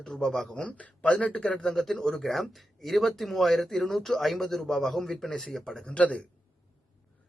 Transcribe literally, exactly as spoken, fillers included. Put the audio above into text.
ரூபாவாகவும், பதினெட்டு கேரட் தங்கத்தின் ஒரு கிராம் இருபத்தி மூவாயிரத்து இருநூற்று ஐம்பது ரூபாவாகவும் விற்பனை செய்யப்படுகின்றது.